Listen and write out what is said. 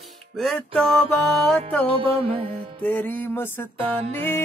वे तौबा तौबा मैं तेरी मस्तानी।